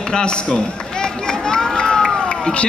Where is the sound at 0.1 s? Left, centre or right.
Centre.